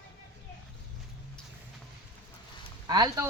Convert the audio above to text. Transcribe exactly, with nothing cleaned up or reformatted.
હાલ તો.